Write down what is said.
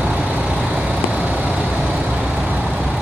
(no speech)